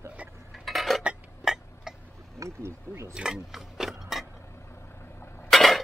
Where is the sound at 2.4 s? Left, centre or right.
Right.